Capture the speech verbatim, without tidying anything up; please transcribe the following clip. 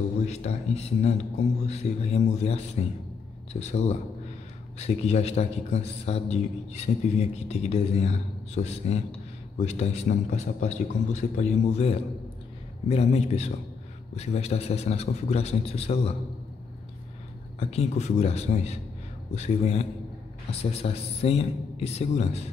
Eu vou estar ensinando como você vai remover a senha do seu celular. Você que já está aqui cansado de, de sempre vir aqui ter que desenhar sua senha, vou estar ensinando passo a passo de como você pode remover ela. Primeiramente, pessoal, você vai estar acessando as configurações do seu celular. Aqui em configurações, você vai acessar senha e segurança.